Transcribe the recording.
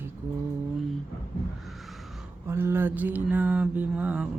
ওয়াল্লাযিনা বিমা।